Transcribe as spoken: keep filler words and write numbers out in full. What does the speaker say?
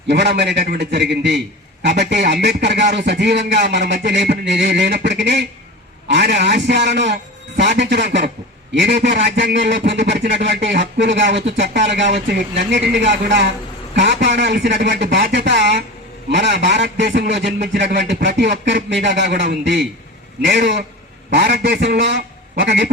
ఇవ్వడం అనేటటువంటి జరిగింది. కాబట్టి అంబేద్కర్ గారు సజీవంగా మన మధ్య లేప లేనప్పటికీ ఆయన ఆశయాలను సాధించడం కొరకు ఏదైతే రాజ్యాంగంలో పొందుపరిచినటువంటి హక్కులు కావచ్చు, చట్టాలు కావచ్చు, వీటినన్నిటిని కూడా కాపాడాల్సినటువంటి బాధ్యత మన భారతదేశంలో జన్మించినటువంటి ప్రతి ఒక్కరి మీదగా కూడా ఉంది. నేడు భారతదేశంలో ఒక.